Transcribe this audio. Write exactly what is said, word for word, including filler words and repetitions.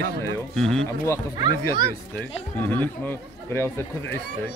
عم واقف بمزيد يستي. قرياوث كذ عيستي.